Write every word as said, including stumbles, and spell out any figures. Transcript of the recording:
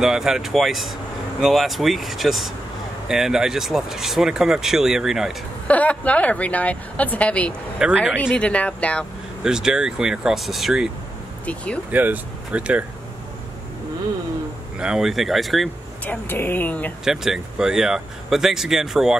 Though I've had it twice in the last week, just, and I just love it. I just want to come have chili every night. Not every night. That's heavy. I Every night. already need a nap now. There's Dairy Queen across the street. D Q? Yeah, there's right there. Mm. Now, what do you think? Ice cream? Tempting. Tempting, but yeah. But thanks again for watching.